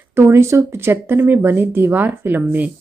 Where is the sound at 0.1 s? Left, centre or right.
Right.